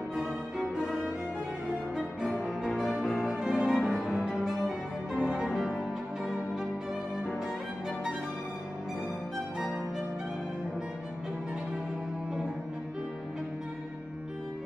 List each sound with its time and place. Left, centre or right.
0.1 s music: centre
2.6 s music: centre